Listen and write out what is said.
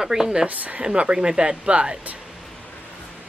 Not bringing this. I'm not bringing my bed, but